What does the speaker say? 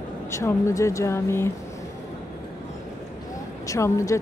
Çamlıca Camii. Çamlıca.